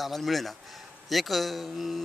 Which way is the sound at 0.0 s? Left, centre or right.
Centre.